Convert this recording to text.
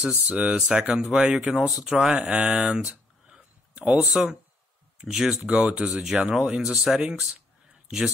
This is second way you can also try, and also just go to the general in the settings, just